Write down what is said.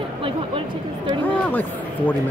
Like, what did it take us, 30 minutes? Like 40 minutes.